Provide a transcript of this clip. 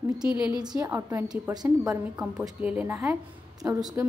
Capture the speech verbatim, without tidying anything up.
मिट्टी ले लीजिए और twenty percent vermi compost ले लेना है और उसके।